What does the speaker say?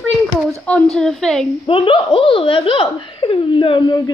Sprinkles onto the thing. Well, not all of them, look. No, I'm not.